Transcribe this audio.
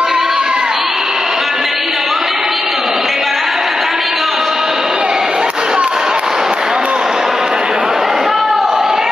Y Marcelino Gómez Mito. Preparado tatami 2.